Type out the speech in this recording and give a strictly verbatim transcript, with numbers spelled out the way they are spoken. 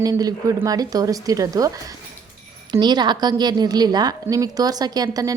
Liquid ಮಾಡಿ ತೋರಿಸ್ತಿರೋದು. ನೀರು ಹಾಕಂಗೇನಿರಲಿಲ್ಲ, ನಿಮಗೆ ತೋರ್ಸೋಕ್ಕೆ ಅಂತಲೇ.